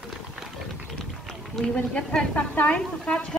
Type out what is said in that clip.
We will give her some time to catch.